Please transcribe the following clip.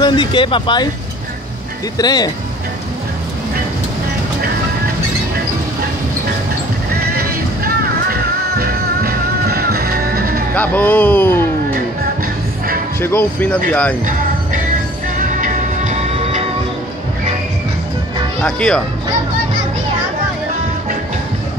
De quê, papai? De trem, é? Acabou! Chegou o fim da viagem. Aqui, ó.